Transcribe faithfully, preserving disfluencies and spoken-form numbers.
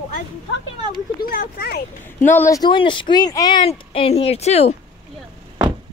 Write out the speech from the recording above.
As we're talking about, we could do it outside. No, let's do it in the screen and in here too. Yeah.